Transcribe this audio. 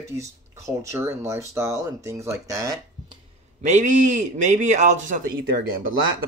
culture and lifestyle and things like that. Maybe I'll just have to eat there again. But the